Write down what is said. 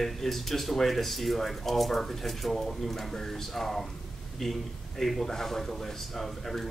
Is just a way to see like all of our potential new members, being able to have like a list of everyone.